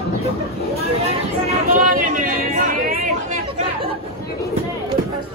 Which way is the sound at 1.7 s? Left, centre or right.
Right.